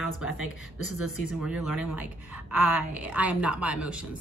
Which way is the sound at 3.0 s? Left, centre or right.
Centre.